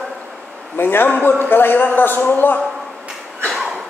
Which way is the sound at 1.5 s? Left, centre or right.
Left.